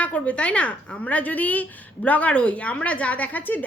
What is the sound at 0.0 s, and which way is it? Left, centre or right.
A woman's voice, centre.